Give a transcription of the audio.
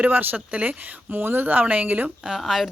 ഒരു വർഷത്തിൽ 3 തവണയെങ്കിലും.